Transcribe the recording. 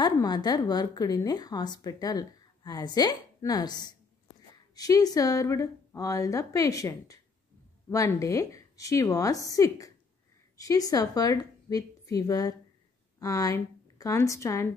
Her mother worked in a hospital as a nurse. She served all the patient. One day she was sick. She suffered with fever and constant.